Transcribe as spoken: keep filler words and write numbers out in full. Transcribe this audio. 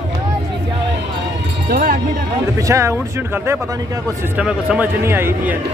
ते पीछे ऊँट शूट करते, पता नहीं क्या कोई सिस्टम है, कोई समझ नहीं आई रही है।